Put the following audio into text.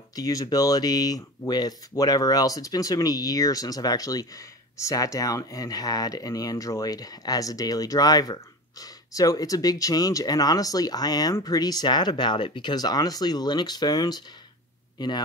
The usability with whatever else. It's been so many years since I've actually sat down and had an Android as a daily driver. So it's a big change, and honestly, I am pretty sad about it because honestly, Linux phones,